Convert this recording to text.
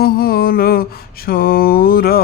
হলো সৌরভ।